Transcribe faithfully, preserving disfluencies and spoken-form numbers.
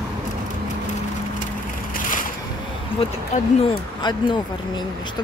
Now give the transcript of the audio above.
Вот одно, одно в Армении, что.